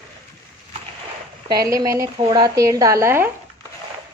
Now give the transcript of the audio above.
पहले मैंने थोड़ा तेल डाला है।